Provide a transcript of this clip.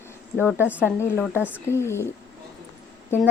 Lotus అండి. లోటస్కి కింద.